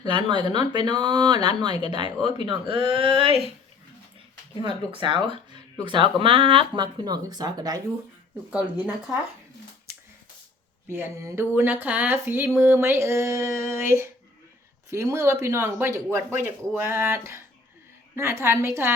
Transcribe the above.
หลานหน่อยก็นอนไปเนาะหลานหน่อยก็ได้โอ้ยพี่น้องเอ้ย พี่ฮอดลูกสาว ลูกสาวก็มากมักพี่น้องลูกสาวก็ได้อยู่เกาหลีนะคะ เปลี่ยนดูนะคะ ฝีมือไหมเอ่ย ฝีมือว่าพี่น้องบ่อยากอวดบ่อยากอวด น่าทานไหมคะ